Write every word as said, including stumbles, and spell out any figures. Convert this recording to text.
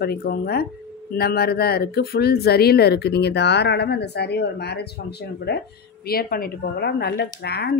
பண்ணிக்கோங்க. இந்த மாதிரி தான் இருக்குது. ஃபுல் ஜரியில் இருக்குது. நீங்கள் தாராளமாக இந்த சாரியை ஒரு மேரேஜ் ஃபங்க்ஷன் கூட வியர் பண்ணிட்டு போகலாம். நல்ல கிராண்ட்.